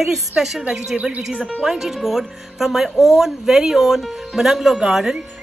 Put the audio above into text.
Very special vegetable, which is a pointed gourd from my own very own Menanglo garden.